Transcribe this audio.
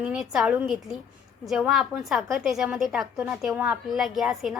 चाळून घेतली. जेव्हा आपण साखर त्याच्यामध्ये टाकतो ना, तेव्हा आपल्याला गॅस आहे ना.